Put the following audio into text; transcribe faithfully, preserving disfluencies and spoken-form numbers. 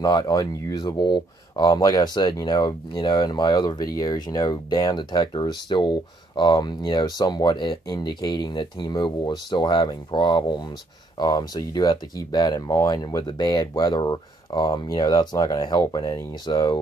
Not unusable. Um, like I said, you know, you know, in my other videos, you know, Downdetector is still, um, you know, somewhat indicating that T-Mobile is still having problems. Um, so you do have to keep that in mind. And with the bad weather, um, you know, that's not gonna help in any. So.